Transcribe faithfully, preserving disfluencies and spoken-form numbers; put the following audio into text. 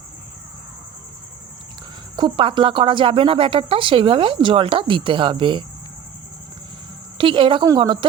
খুব পাতলা করা যাবে না ব্যাটারটা, সেইভাবে জলটা দিতে হবে। ঠিক এরকম ঘনত্বের।